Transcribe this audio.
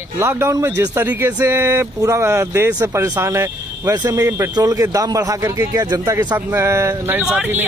Lockdown में जिस तरीके से पूरा देश परेशान है, वैसे में ये पेट्रोल के दाम बढ़ा करके क्या जनता के साथ नाइंसाफी नहीं?